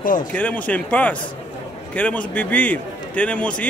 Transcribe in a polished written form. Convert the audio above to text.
Queremos en paz, queremos vivir, tenemos.